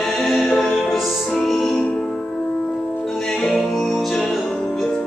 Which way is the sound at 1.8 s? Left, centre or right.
Centre.